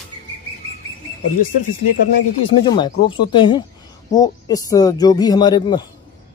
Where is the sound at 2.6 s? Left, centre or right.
Centre.